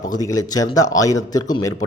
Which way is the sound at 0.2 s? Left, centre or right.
Centre.